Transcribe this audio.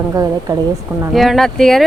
కడిగేసుకున్నాను. ఏమండి అత్తయ్య గారు?